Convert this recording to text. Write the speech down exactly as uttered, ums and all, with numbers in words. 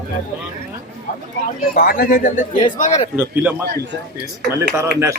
ఇప్పుడు పిల్లమ్మ పిలిచా పేరు మళ్ళీ తర్వాత నెక్స్ట్.